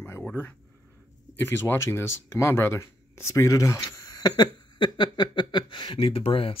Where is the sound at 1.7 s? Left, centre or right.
Left.